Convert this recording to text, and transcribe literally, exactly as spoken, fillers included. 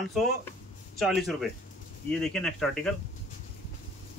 पाँच सौ चालीस रुपये। ये देखिए नेक्स्ट आर्टिकल।